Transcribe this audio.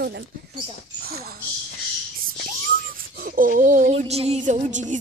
Them. It's beautiful. Oh, jeez, oh, jeez.